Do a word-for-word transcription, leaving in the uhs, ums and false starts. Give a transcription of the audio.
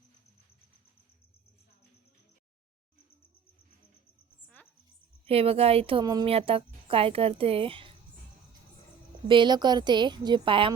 हे बघा, इथं मम्मी आता काय करते, बेल करते जे पाया.